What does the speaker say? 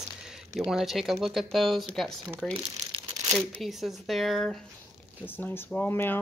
You'll want to take a look at those. We've got some great, great pieces there. This nice wall mount.